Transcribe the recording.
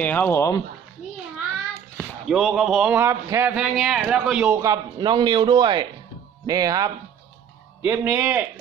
นี่ครับผม นี่ครับ อยู่กับผมครับ แค่แท้แงะแล้วก็อยู่กับน้องนิวด้วย นี่ครับคลิปนี้